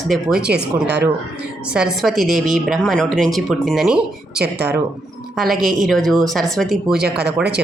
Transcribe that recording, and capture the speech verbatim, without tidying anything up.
పూజ చేసుకుంటారు. సరస్వతీదేవి బ్రహ్మ నోటి నుంచి పుట్టిందని చెప్తారు. అలాగే ఈరోజు సరస్వతి పూజ కథ కూడా చెప్తారు.